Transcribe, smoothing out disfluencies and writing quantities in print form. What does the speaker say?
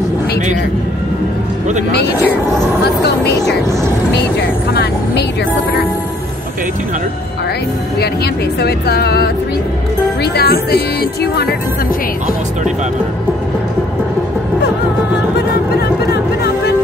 Major. Major. Or the major. Let's go major. Major. Come on, major. Flip it around. Okay, 1,800. All right, we got a hand pay. So it's 3,200 and some change. Almost 3,500.